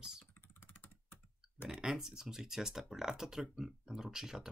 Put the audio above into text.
Über eine 1, jetzt muss ich zuerst Tabulator drücken, dann rutsche ich automatisch.